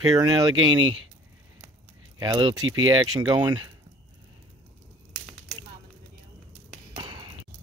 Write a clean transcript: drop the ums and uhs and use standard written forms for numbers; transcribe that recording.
Here in Allegheny. Got a little teepee action going. Get mom in the video.